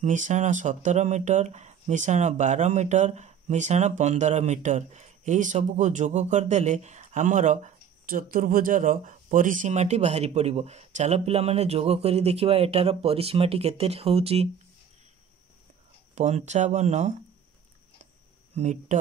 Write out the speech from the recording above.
ମିଶାଣ 17 metre ମିଶାଣ 12 metre ମିଶାଣ 15 metre. ଏହିସବୁକୁ ଯୋଗ କରିଦେଲେ ଆମର ଚତୁର୍ଭୁଜର ପରିସୀମାଟି ବାହାରି ପଡ଼ିବ। ଚାଲ ପିଲାମାନେ, ଯୋଗ କରି ଦେଖିବା ଏଟାର ପରିସୀମାଟି କେତେ ହେଉଛି। 55 ମିଟର।